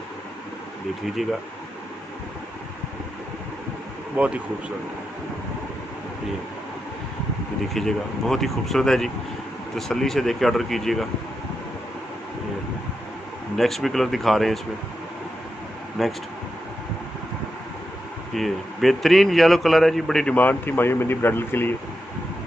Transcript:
देख लीजिएगा, बहुत ही खूबसूरत है ये देखिएगा, बहुत ही खूबसूरत है जी। तसल्ली से देख के ऑर्डर कीजिएगा। ये नेक्स्ट भी कलर दिखा रहे हैं इसमें। नेक्स्ट ये बेहतरीन येलो कलर है जी, बड़ी डिमांड थी माइयो मेहंदी ब्राइडल के लिए।